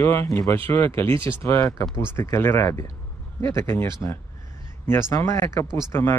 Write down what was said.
Небольшое количество капусты кольраби. Это, конечно, не основная капуста на